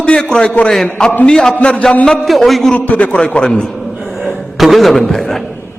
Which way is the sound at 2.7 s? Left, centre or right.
Left.